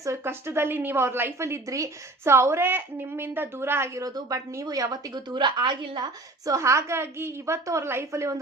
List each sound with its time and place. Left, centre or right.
0.0 s a woman's voice: right
4.0 s a woman's voice: right
6.4 s a woman's voice: right